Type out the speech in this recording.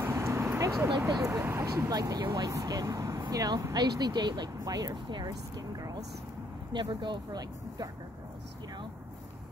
I actually like that you're white skin. You know, I usually date like white or fair skin girls. Never go for like darker girls, you know?